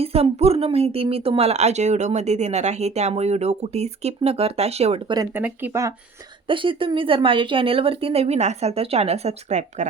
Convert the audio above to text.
संपूर्ण माहिती मी तुम्हाला आज या व्हिडिओमध्ये देणार आहे, त्यामुळे व्हिडिओ कुठेही स्किप न करता शेवटपर्यंत नक्की पहा. तसेच तुम्ही जर माझ्या चॅनेलवरती नवीन असाल तर चॅनल सबस्क्राईब करा.